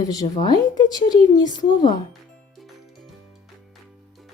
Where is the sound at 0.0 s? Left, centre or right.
Centre.